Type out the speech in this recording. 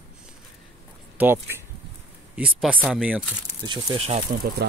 Top. Espaçamento. Deixa eu fechar a tampa para